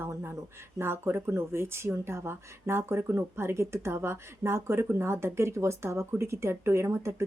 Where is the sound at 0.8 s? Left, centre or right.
Right.